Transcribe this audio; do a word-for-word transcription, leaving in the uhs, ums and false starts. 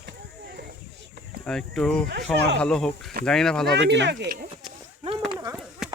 একটু সময় ভালো হোক, জানি না ভালো হবে কিনা।